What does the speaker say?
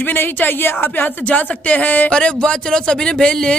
भी नहीं चाहिए, आप यहाँ से जा सकते हैं। अरे वाह, चलो सभी ने भेल ले।